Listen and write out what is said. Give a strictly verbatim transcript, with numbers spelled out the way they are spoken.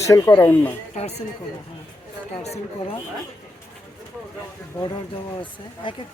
Sell করা অন্য। Tassel করা, হ্যাঁ, টার্সেল করা, বর্ডার দেওয়া আছে এক এক।